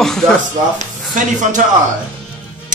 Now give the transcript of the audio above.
Das war Fanny van Taal.